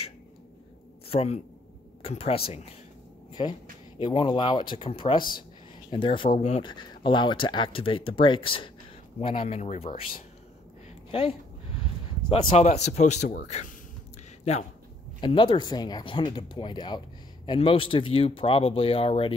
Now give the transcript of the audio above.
from compressing. Okay? It won't allow it to compress and therefore won't allow it to activate the brakes when I'm in reverse. Okay? So that's how that's supposed to work. Now, another thing I wanted to point out, and most of you probably already